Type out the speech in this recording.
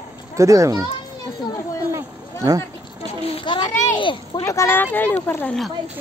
कधी आहे म्हणून? हां. फोटो काढायला, व्हिडिओ करणार.